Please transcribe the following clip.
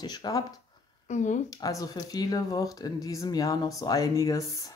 Tisch gehabt. Mhm. Also für viele wird in diesem Jahr noch so einiges.